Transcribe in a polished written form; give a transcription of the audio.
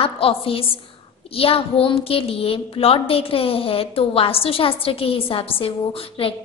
आप ऑफिस या होम के लिए प्लॉट देख रहे हैं तो वास्तुशास्त्र के हिसाब से वो।